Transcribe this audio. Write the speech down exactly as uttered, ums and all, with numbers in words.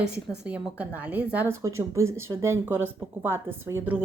Всіх на своєму каналі. Зараз хочу швиденько розпакувати своє друге.